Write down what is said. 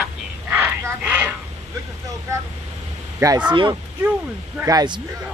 Guys, see you? Guys.